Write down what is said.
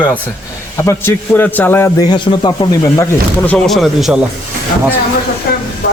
আছে, আপনার চেক করে চালায়া দেখে শুনে তারপর নেবেন নাকি? কোনো সমস্যা নেই ইনশাল্লাহ। আমরা সবসময়।